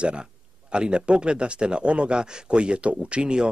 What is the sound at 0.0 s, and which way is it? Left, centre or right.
Speech, right.